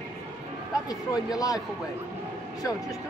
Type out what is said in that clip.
That'd be throwing your life away. So just to